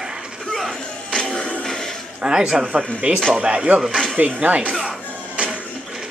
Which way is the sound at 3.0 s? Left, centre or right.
Right.